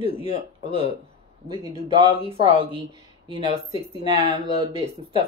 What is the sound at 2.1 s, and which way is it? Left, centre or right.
A woman's voice, right.